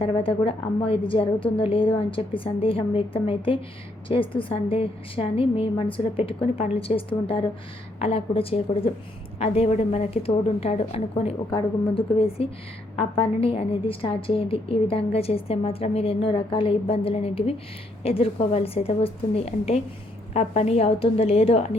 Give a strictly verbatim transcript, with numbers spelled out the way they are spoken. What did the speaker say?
తర్వాత కూడా అమ్మో ఇది జరుగుతుందో లేదో అని చెప్పి సందేహం వ్యక్తమైతే చేస్తూ సందేశాన్ని మీ మనసులో పెట్టుకొని పనులు చేస్తూ ఉంటారు. అలా కూడా చేయకూడదు. ఆ దేవుడు మనకి తోడుంటాడు అనుకొని ఒక అడుగు ముందుకు వేసి ఆ పనిని అనేది స్టార్ట్ చేయండి. ఈ విధంగా చేస్తే మాత్రం మీరు ఎన్నో రకాల ఇబ్బందులు అనేటివి ఎదుర్కోవాల్సి అయితే వస్తుంది. అంటే ఆ పని అవుతుందో లేదో అని.